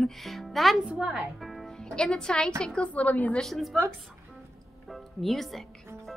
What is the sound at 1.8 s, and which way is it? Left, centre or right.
Speech, centre.